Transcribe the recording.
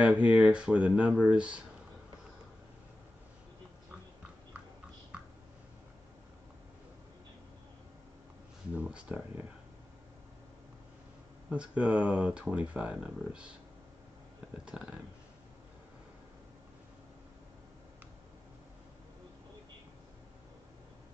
Here for the numbers. And then we'll start here. Let's go 25 numbers at a time.